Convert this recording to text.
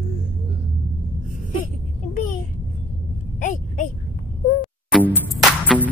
B. A. A.